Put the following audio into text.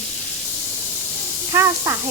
ค่ะสาเห